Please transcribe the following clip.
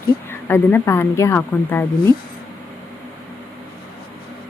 ಅದನ್ನು ಪ್ಯಾನ್ಗೆ ಹಾಕ್ಕೊತಾ ಇದ್ದೀನಿ.